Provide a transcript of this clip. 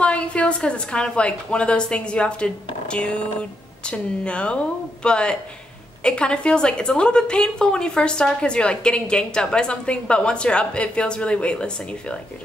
Flying feels, because it's kind of like one of those things you have to do to know, but it kind of feels like it's a little bit painful when you first start because you're like getting yanked up by something, but once you're up it feels really weightless and you feel like you're